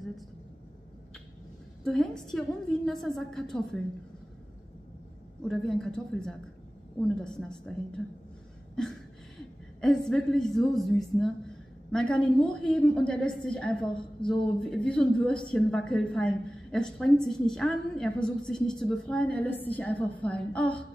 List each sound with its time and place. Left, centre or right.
1.9 s a woman's voice: centre
5.4 s a woman's voice: centre
9.8 s a woman's voice: centre